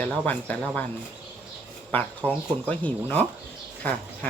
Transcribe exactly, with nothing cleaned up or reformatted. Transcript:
ละวันแต่ละวัน ปากท้องคนก็หิวเนาะค่ะ